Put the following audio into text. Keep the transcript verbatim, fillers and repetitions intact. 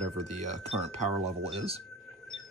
Whatever the uh, current power level is.